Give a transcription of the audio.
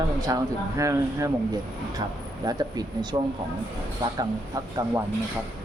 9โมงเช้าถึง5โมงเย็นนะครับ แล้วจะปิดในช่วงของพักกลางวันนะครับ